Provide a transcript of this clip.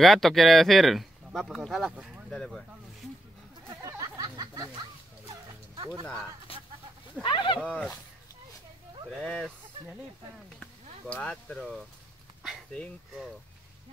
Gato quiere decir. Va, pues contalas, pues. Dale, pues. Una, dos, tres, cuatro, cinco.